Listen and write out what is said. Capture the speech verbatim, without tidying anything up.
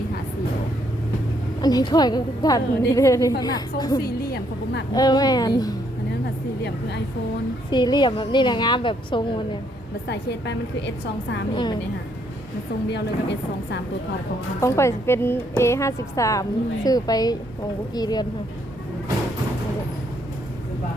หาสี่ อันนี้ข่อยก็คือกันนี่เลยนี่ ข่อยมักทรงสี่เหลี่ยมข่อยบ่มัก เออแม่น อันนี้มันแบบสี่เหลี่ยมคือ iPhone สี่เหลี่ยมแบบนี้นะงามแบบทรงมันเนี่ย มันใส่เคสไปมันคือ เอส สอง สาม อีกบัดนี้ค่ะ มันทรงเดียวเลยกับ เอส สอง สาม ตัวท็อปของ ของข่อยเป็น เอ ห้าสิบสาม ซื้อไปของบุกี่เดือนค่ะ